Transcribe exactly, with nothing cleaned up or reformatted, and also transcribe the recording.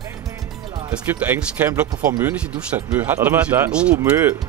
Es gibt eigentlich keinen Block, bevor Mö nicht geduscht hat. Mö hat noch nicht Warte mal, da. geduscht. Uh, Mö.